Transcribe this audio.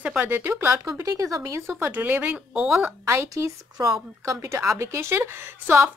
से पढ़ देती हूँ। Cloud computing is a means of delivering all IT from computer application software.